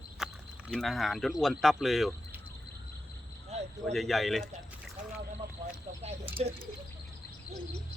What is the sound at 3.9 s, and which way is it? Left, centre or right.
Speech, centre.